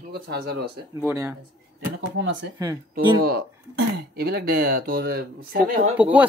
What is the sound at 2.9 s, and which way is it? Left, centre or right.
Speech, right.